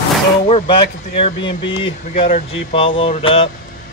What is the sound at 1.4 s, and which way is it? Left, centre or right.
Speech, left.